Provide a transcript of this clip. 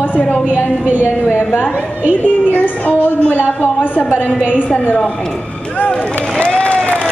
Si Rowian Villanueva, 18 years old, mula po ako sa Barangay San Roque.